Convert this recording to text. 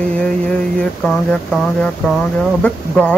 ये कहाँ गया, कहाँ गया, कहाँ गया? अबे।